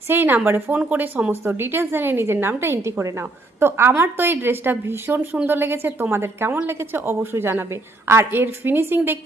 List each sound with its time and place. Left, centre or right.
0.1 s a woman's voice: right